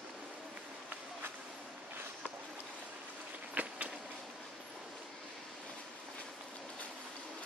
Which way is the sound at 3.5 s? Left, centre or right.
Right.